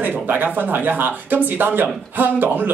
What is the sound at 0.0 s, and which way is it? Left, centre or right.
Speech, right.